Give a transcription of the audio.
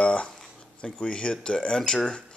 I think we hit the enter.